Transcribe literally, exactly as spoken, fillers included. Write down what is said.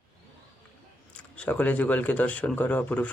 সকলে যুগলকে দর্শন করো, অপরূপ।